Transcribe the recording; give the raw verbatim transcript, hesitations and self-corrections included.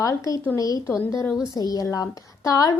வாழ்க்கை துணையை தொந்தரவு செய்யலாம். தாழ்வு.